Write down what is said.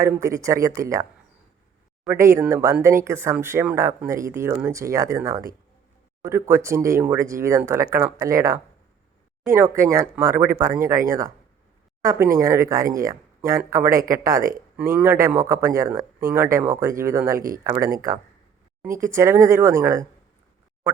ആരും തിരിച്ചറിയത്തില്ല. അവിടെ ഇരുന്ന് വന്ദനയ്ക്ക് സംശയമുണ്ടാക്കുന്ന രീതിയിലൊന്നും ചെയ്യാതിരുന്നാൽ മതി. ഒരു കൊച്ചിന്റെയും കൂടെ ജീവിതം തുലക്കണം അല്ലേടാ? ഇതിനൊക്കെ ഞാൻ മറുപടി പറഞ്ഞു കഴിഞ്ഞതാ. എന്നാ പിന്നെ ഞാനൊരു കാര്യം ചെയ്യാം. ഞാൻ അവിടെ കെട്ടാതെ നിങ്ങളുടെ മോക്കൊപ്പം ചേർന്ന് നിങ്ങളുടെ മോക്കൊരു ജീവിതം നൽകി അവിടെ നിൽക്കാം. എനിക്ക് ചെലവിന് തരുമോ നിങ്ങൾ?